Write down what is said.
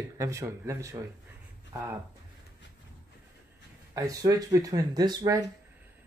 Let me show you. Let me show you. I switch between this red.